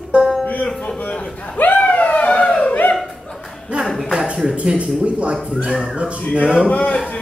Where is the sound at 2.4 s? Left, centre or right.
Left.